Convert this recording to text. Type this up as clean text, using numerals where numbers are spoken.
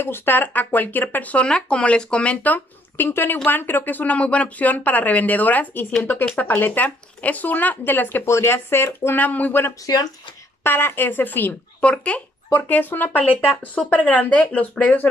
Gustar a cualquier persona. Como les comento, Pink 21 creo que es una muy buena opción para revendedoras y siento que esta paleta es una de las que podría ser una muy buena opción para ese fin. ¿Por qué? Porque es una paleta súper grande, los precios se